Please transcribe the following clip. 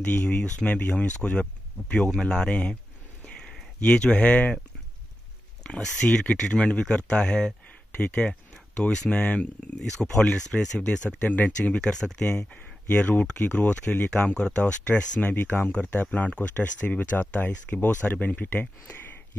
दी हुई, उसमें भी हम इसको जो है उपयोग में ला रहे हैं। ये जो है सीड की ट्रीटमेंट भी करता है, ठीक है। तो इसमें इसको फॉलियर स्प्रे से भी दे सकते हैं, ड्रेंचिंग भी कर सकते हैं। ये रूट की ग्रोथ के लिए काम करता है और स्ट्रेस में भी काम करता है, प्लांट को स्ट्रेस से भी बचाता है। इसके बहुत सारे बेनिफिट हैं।